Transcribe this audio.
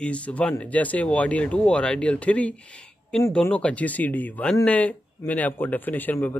is 1। जैसे वो ideal 2 और आइडियल 3, इन दोनों का GCD 1 है। मैंने आपको डेफिनेशन में।